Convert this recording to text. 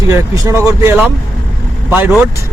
কৃষ্ণনগর দিয়ে এলাম by road.